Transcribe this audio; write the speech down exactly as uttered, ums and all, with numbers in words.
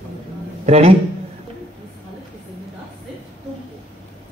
Ready?